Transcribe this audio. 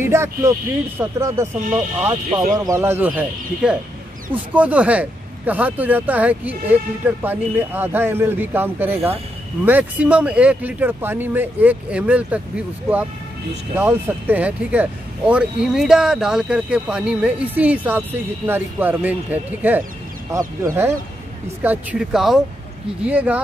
Imidacloprid 17.8 power वाला जो है, ठीक है, उसको जो है कहा तो जाता है कि 1 लीटर पानी में आधा ml भी काम करेगा। मैक्सिमम 1 लीटर पानी में 1 ml तक भी उसको आप डाल सकते हैं, ठीक है। और इमिडा डाल करके पानी में इसी हिसाब से जितना रिक्वायरमेंट है, ठीक है, आप जो है इसका छिड़काव कीजिएगा।